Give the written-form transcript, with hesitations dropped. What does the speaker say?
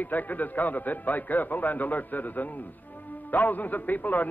Detected as counterfeit by careful and alert citizens, thousands of people are